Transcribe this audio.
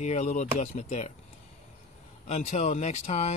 Here, a little adjustment there. Until next time.